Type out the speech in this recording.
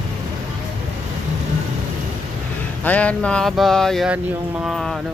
Ayan mga kabayan, yung mga ano.